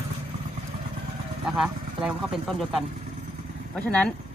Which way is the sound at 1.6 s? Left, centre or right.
Centre.